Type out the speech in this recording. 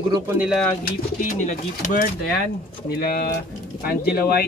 Grupo nila Gifty, nila Giftbird, ayan, nila Angela White.